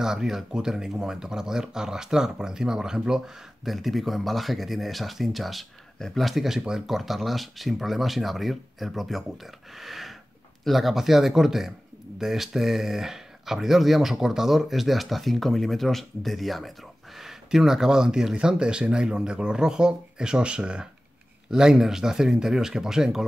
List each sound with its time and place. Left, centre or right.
0.0 s speech: centre
9.8 s sniff: centre
10.6 s speech: centre